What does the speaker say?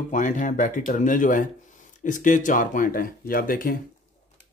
Point हैं, battery terminal जो है इसके 4 पॉइंट हैं, ये आप देखें।